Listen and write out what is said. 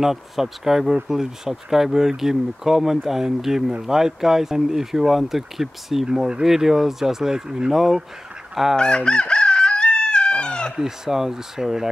Not subscriber, please be subscriber, give me comment and give me like, guys. And if you want to keep see more videos, just let me know. And this sounds is so relaxing.